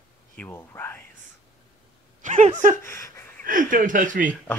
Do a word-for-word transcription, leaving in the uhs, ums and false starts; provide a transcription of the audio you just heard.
He will rise. Don't touch me.